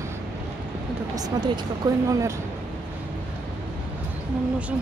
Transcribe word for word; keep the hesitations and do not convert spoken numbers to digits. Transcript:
Надо посмотреть, какой номер нам нужен.